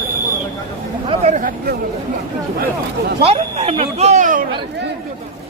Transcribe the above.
সরেন না।